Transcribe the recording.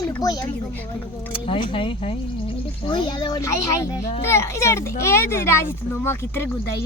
Hi hi hi. Hi hi. ഇതെടുത്ത് ഏത് രാജ്യത്ത് നമ്മക്ക് ഇത്ര ധൈര്യം?